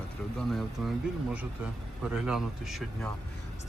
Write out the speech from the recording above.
Даний автомобіль можете переглянути щодня.